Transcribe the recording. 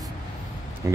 I'm